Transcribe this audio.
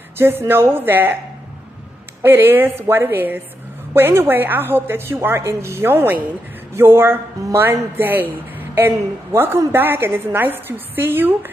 Just know that it is what it is. Well, anyway, I hope that you are enjoying your Monday. And welcome back, and it's nice to see you.